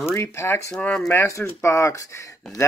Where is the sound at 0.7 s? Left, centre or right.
Centre.